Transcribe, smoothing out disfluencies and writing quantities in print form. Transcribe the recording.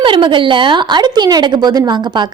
மருமகள்ல அடுத்து என்ன நடக்க போகுதுன்னு வாங்க பார்க்க.